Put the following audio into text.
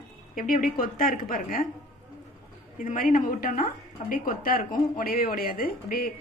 எப்படி எப்படி கொத்தாக இருக்குது பாருங்கள். இது மாதிரி நம்ம விட்டோம்னா அப்படியே கொத்தாக இருக்கும், உடையவே உடையாது. அப்படியே.